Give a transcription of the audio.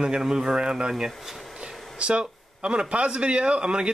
I'm going to move around on you. So I'm going to pause the video. I'm going to get